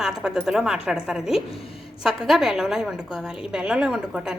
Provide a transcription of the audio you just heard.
పాత పద్ధతిలో మాట్లాడతారు. ఇది చక్కగా బెల్లంలో వండుకోవాలి. ఈ బెల్లంలో వండుకోవటానికి.